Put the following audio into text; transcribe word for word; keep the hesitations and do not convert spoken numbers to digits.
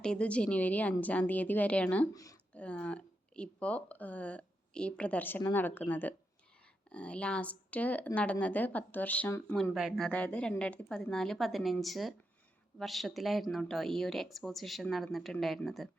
ഇത് ജനുവരി അഞ്ചാം തീയതി വരെയാണ് ഇപ്പോൾ ഈ പ്രദർശനം നടക്കുന്നത്. ലാസ്റ്റ് നടന്നത് പത്ത് വർഷം മുൻപായിരുന്നു. അതായത് രണ്ടായിരത്തി പതിനാല് പതിനഞ്ച് വർഷത്തിലായിരുന്നു കേട്ടോ ഈ ഒരു എക്സ്പോസിഷൻ നടന്നിട്ടുണ്ടായിരുന്നത്.